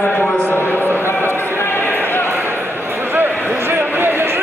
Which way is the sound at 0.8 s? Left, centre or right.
Right.